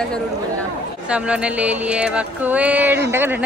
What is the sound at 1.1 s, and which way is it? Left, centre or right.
Speech, centre.